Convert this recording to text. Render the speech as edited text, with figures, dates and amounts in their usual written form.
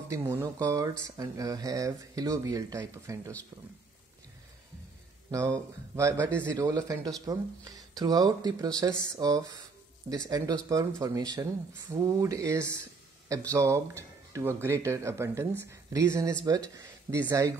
The monocots and have helobial type of endosperm. Now, what is the role of endosperm? Throughout the process of this endosperm formation, food is absorbed to a greater abundance. Reason is but the